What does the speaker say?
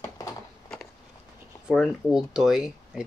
For an old toy, I